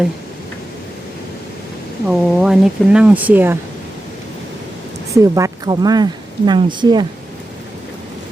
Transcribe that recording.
โอ้อันนี้เป็นนั่งเชียร์ ซื้อบัตรเขามานั่งเชียร์